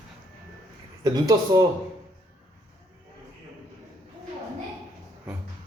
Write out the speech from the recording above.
야, 눈 떴어. 어.